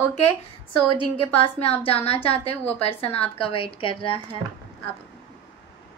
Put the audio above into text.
Okay, सो जिनके पास में आप जाना चाहते हो वो पर्सन आपका वेट कर रहा है। आप।